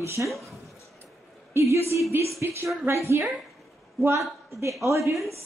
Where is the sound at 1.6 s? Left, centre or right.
Right.